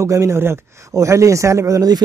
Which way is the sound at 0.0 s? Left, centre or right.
Right.